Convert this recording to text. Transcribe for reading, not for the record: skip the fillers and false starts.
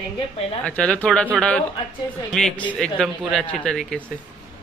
पहला. अच्छा, तो थोड़ा थोड़ा अच्छे से मिक्स एकदम पूरे अच्छी तरीके से.